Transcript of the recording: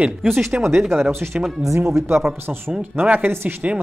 E o sistema dele, galera, é um sistema desenvolvido pela própria Samsung. Não é aquele sistema